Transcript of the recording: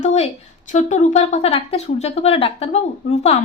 হয়ে ছোট্ট রূপার কথা রাখতে সূর্যকে বলে, ডাক্তারবাবু, রূপা।